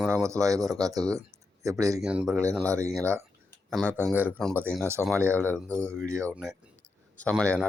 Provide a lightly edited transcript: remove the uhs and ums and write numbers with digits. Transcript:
வரஹ்மத்துல்லாஹி வபரகாத்துஹு. எப்படி இருக்கீங்க நண்பர்களே? நல்லா இருக்கீங்களா? நம்ம இப்போ எங்கே இருக்கிறோம்னு பார்த்தீங்கன்னா, சோமாலியாவிலேருந்து ஒரு வீடியோ ஒன்று. சோமாலியா.